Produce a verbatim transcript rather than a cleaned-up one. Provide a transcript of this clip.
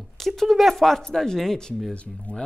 Que tudo bem é parte da gente mesmo, não é?